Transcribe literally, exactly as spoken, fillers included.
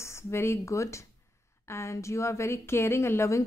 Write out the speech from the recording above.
Very good, and you are very caring and loving.